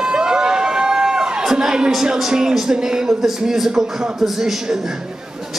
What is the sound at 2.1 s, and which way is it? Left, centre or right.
A man's voice, centre.